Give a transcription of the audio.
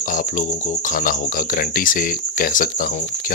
आप लोगों को खाना होगा, गारंटी से कह सकता हूँ।